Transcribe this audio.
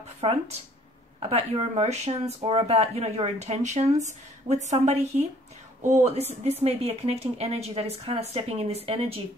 Upfront about your emotions or about, you know, your intentions with somebody here. Or this may be a connecting energy that is kind of stepping in this energy.